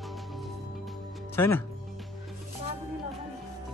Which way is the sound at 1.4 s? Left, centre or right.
Centre.